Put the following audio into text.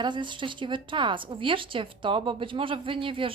Teraz jest szczęśliwy czas. Uwierzcie w to, bo być może wy nie wierzycie.